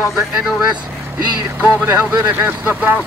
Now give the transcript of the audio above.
Van de NOS. Hier komen de heldinnen, geeft het applaus.